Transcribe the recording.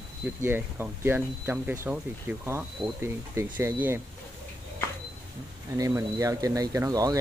giật về, còn trên 100 cây số thì chịu khó phụ tiền xe với em. Anh em mình giao trên đây cho nó rõ ràng.